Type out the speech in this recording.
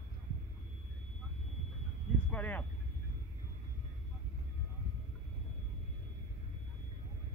15:40.